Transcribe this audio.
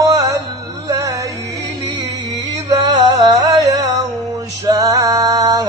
والليل إذا يغشاها.